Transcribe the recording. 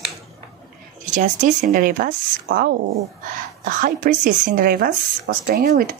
The Justice in the reverse. Wow. The High Priestess in the reverse. What's going on with